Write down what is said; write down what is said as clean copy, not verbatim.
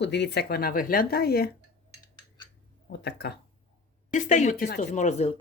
Дивіться, як вона виглядає. Отака. Дістаю тісто з морозилки.